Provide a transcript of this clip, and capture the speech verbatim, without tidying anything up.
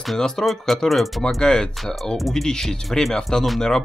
Настройку, которая помогает увеличить время автономной работы.